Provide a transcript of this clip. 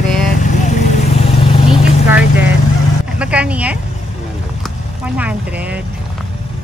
Mickey's Garden. Magkano yan? 100.